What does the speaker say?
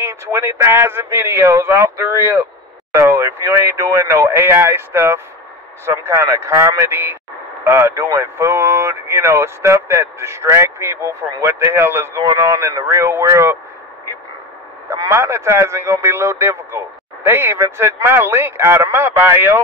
20,000 videos off the rip. So if you ain't doing no AI stuff, some kind of comedy, doing food, you know, stuff that distract people from what the hell is going on in the real world, monetizing gonna be a little difficult. They even took my link out of my bio.